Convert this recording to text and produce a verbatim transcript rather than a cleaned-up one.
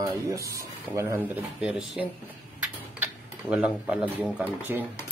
Ayos, one hundred percent. Walang palag yung cam chain.